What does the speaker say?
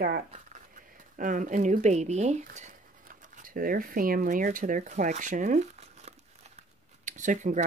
Got a new baby to their family or to their collection. So congrats.